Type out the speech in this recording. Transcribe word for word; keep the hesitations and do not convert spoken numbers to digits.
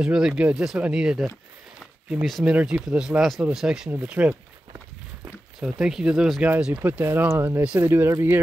Was really good. Just what I needed to give me some energy for this last little section of the trip. So thank you to those guys who put that on. They said they do it every year.